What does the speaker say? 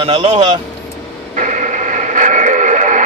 Aloha.